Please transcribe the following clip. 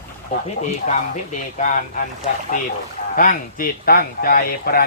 พิธีกรรมพิธีการอันศักดิ์สิทธิ์ตั้งจิตตั้งใจประ